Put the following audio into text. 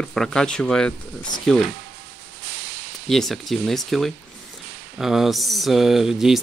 Прокачивает скиллы. Есть активные скиллы с действием.